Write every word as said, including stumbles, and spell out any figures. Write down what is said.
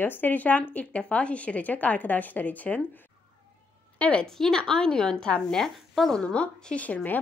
Göstereceğim. İlk defa şişirecek arkadaşlar için. Evet, yine aynı yöntemle balonumu şişirmeye